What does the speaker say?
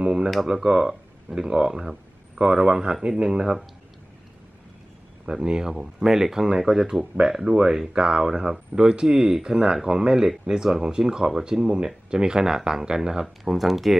มุมนะครับ แล้วก็ดึงออกนะครับ ก็ระวังหักนิดนึงนะครับ แบบนี้ครับผมแม่เหล็กข้างในก็จะถูกแปะด้วยกาวนะครับ โดยที่ขนาดของแม่เหล็กในส่วนของชิ้นขอบกับชิ้นมุมเนี่ยจะมีขนาดต่างกันนะครับ ผมสังเก